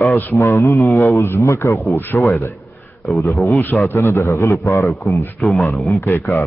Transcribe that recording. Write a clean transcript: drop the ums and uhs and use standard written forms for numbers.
آسمانونو او ځمکه خور شوی دی او د هغو ساتنه د هغه لپاره کوم ستومانونکی کار.